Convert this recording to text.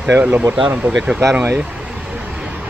Lo botaron porque chocaron ahí.